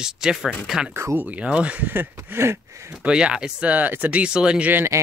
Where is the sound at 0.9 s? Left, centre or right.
Right.